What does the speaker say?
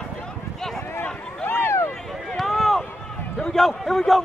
Here we go, here we go.